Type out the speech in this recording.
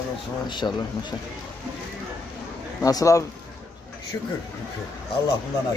Maşallah maşallah. Nasıl abi? Şükür, şükür. Allah bundan.